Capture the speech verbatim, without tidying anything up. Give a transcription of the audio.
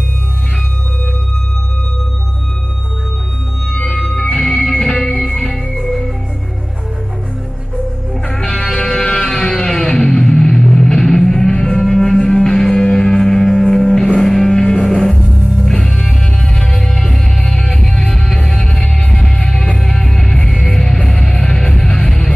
(no speech)